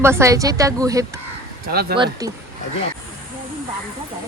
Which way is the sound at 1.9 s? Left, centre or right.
Centre.